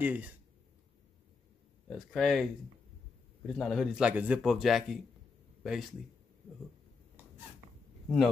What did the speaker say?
This. That's crazy. But it's not a hoodie, it's like a zip-up jacket, basically. You know.